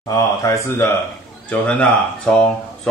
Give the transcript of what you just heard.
好，台式的九层塔、葱、